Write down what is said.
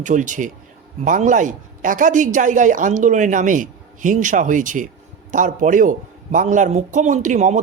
চলছে। বাংলায় একাধিক জায়গায় আন্দোলনের নামে হিংসা হয়েছে। তারপরেও বাংলার মুখ্যমন্ত্রী মমতা।